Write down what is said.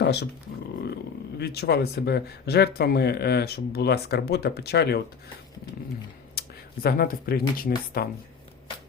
Щоб відчували себе жертвами, щоб була скорбота, печалі, от, загнати в пригнічений стан.